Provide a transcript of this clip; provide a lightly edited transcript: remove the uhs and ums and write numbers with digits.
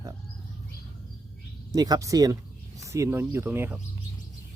ครับ นี่ครับซีลอยู่ตรงนี้ครับ